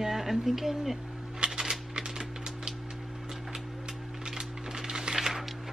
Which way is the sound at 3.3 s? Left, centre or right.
Right.